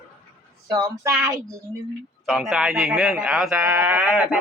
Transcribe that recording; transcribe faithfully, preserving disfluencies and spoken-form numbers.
สองชายหญิงหนึ่ง สองชายหญิงหนึ่งเอาสาธุ